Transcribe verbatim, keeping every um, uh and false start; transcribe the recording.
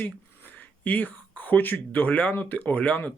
І хочуть доглянути, оглянути.